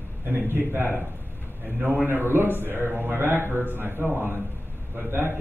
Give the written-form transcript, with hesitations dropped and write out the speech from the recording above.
And then kick that out. And no one ever looks there. Well, my back hurts and I fell on it. But that